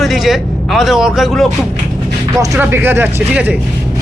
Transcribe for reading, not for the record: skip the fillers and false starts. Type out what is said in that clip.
দিয়েছে, আমাদের ওয়ার্কারগুলো খুব কষ্টটা বেঁকে যাচ্ছে, ঠিক আছে।